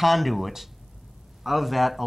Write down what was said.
Conduit of that.